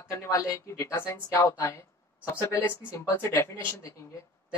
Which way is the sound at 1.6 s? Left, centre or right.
Left.